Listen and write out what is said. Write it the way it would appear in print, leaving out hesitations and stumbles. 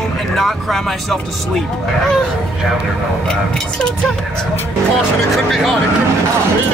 And not cry myself to sleep. So touched. Caution, it could be hot. It could be hot.